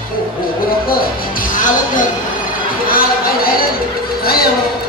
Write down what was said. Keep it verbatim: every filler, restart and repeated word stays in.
โอ้โหด็อกเตอร์มาแล้วเกิน มาแล้วไปไหนแล้วไหนอะ